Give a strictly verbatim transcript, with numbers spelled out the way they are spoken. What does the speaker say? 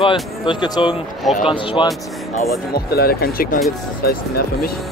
Fall durchgezogen, auf ganz entspannt. Aber die mochte leider keinen Chicken Nuggets, das heißt mehr für mich.